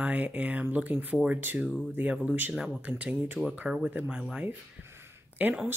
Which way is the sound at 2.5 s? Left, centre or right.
Centre.